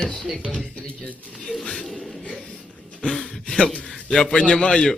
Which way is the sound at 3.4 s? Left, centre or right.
Left.